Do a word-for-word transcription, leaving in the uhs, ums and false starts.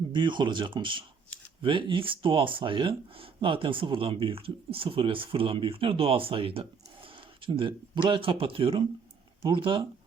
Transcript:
Büyük olacakmış. Ve x doğal sayı. Zaten sıfırdan büyük, sıfır ve sıfırdan büyükler doğal sayıydı. Şimdi burayı kapatıyorum. Burada.